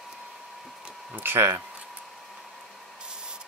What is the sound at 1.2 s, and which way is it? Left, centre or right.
Speech, right.